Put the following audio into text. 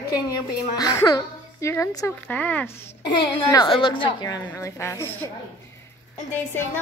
Can you be my mom? You run so fast. No, it And I said no. looks like you're running really fast. And they say no.